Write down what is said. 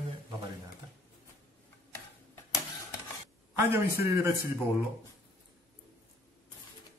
La marinata. Andiamo a inserire i pezzi di pollo.